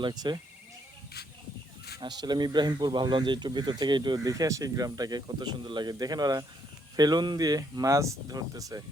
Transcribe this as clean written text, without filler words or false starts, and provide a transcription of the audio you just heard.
লাগছে। আসছিলাম ইব্রাহিমপুর, ভাবলাম যে একটু ভিতর থেকে একটু দেখে আসি গ্রামটাকে, কত সুন্দর লাগে। দেখেন ওরা ফেলুন দিয়ে মাছ ধরতেছে।